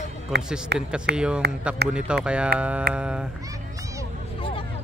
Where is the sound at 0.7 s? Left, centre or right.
Right.